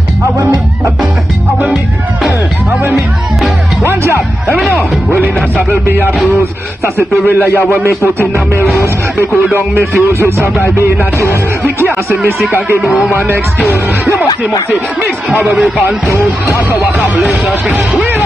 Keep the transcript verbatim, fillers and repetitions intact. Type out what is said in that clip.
I want me, I want me, I want me. One job, let me know. Well, in a saddle me a cruise. Sassy rely when me put in a me roots. Me cool down me fuse with some bribe in a juice. Me can't see me sick and give me woman excuse. You must see, must see, mix, I will be confused. I saw what a place. We